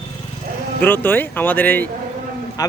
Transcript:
দ্রুতই আমাদের এই।